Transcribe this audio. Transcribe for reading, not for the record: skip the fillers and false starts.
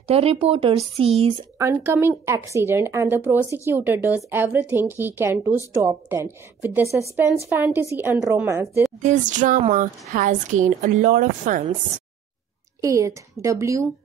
The reporter sees oncoming accident and the prosecutor does everything he can to stop them. With the suspense, fantasy and romance, this drama has gained a lot of fans. 8th, W.